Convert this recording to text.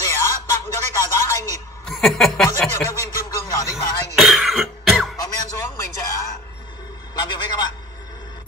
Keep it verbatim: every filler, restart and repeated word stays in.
Rẻ tặng cho cái cả giá hai nghìn. Có rất nhiều các viên kim cương nhỏ tính vào hai nghìn. Comment xuống mình sẽ làm việc với các bạn.